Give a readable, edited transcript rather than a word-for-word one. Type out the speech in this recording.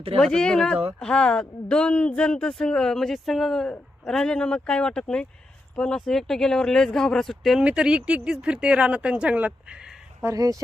म्हणजे ना हा दोन जण तर संग, म्हणजे संग राहिले ना मग काय वाटत नाही, पण असं एकटं गेल्यावर लयच घाबरा सुटते. आणि मी तर एकटी एकटीच फिरते रानात आणि जंगलात. अरे.